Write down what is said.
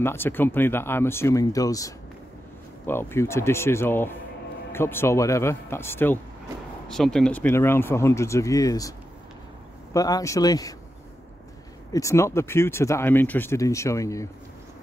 And that's a company that I'm assuming does, well, pewter dishes or cups or whatever. That's still something that's been around for hundreds of years. But actually, it's not the pewter that I'm interested in showing you.